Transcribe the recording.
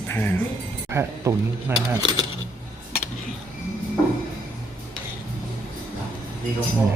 แพะตุ๋นนะฮะ